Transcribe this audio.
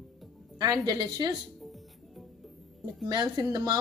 And delicious. It melts in the mouth.